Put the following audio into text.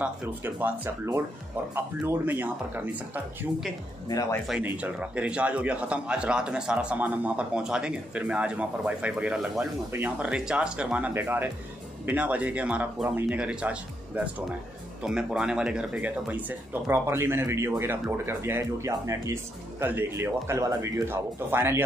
फिर उसके बाद से अपलोड, और अपलोड मैं यहाँ पर कर नहीं सकता क्योंकि मेरा वाईफाई नहीं चल रहा। रिचार्ज हो गया ख़त्म। आज रात में सारा सामान हम वहाँ पर पहुँचा देंगे, फिर मैं आज वहाँ पर वाईफाई वगैरह लगवा लूँगा। तो यहाँ पर रिचार्ज करवाना बेकार है, बिना वजह के हमारा पूरा महीने का रिचार्ज वेस्ट होना है। तो मैं पुराने वाले घर पे गया था, वहीं से तो प्रॉपरली मैंने वीडियो वगैरह अपलोड कर दिया है, जो कि आपने एटलीस्ट कल देख लिया होगा, कल वाला वीडियो था वो। तो फाइनली।